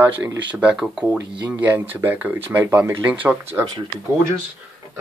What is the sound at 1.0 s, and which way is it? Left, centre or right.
Speech, right.